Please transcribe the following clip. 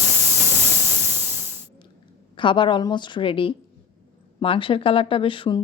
খাবার almost ready. মাংসের কালারটা বেশ সুন্দর।